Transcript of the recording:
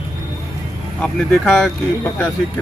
आपने देखा कि प्रत्याशी।